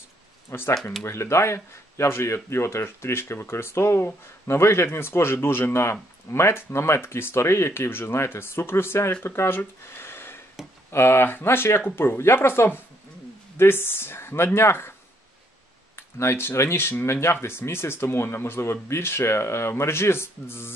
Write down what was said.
Ось так він виглядає. Я вже його трішки використовував. На вигляд він схожий дуже на мед. На мед такий старий, який вже, знаєте, сукрився, як то кажуть. Наче я купив. Я просто десь на днях, навіть раніше, на днях, десь місяць тому, можливо, більше, в мережі.